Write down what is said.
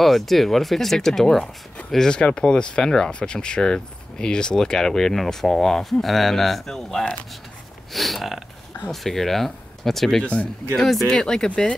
Oh, dude, what if we take the door off? Because they're tiny. You just got to pull this fender off, which I'm sure you just look at it weird and it'll fall off. And then, it's still latched. That. We'll figure it out. What's your big plan? We just get a bit. It was get like a bit.